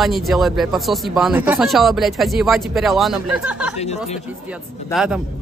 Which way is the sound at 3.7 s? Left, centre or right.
Centre.